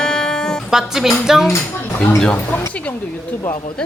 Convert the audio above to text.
맛집 인정? 인정. 성시경도 유튜브 하거든?